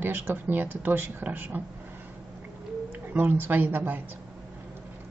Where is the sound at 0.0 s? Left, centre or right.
Right.